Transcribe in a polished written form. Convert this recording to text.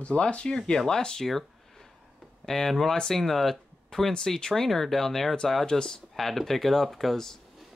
Was it last year? Yeah, last year. And when I seen the Twin C trainer down there, it's like I just had to pick it up because